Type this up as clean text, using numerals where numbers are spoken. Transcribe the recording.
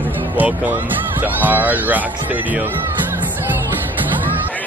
Welcome to Hard Rock Stadium.